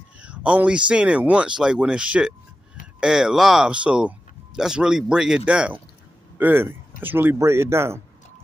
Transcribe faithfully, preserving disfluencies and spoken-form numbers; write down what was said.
Only seen it once, like when this shit aired live. So let's really break it down. You feel me? Let's really break it down.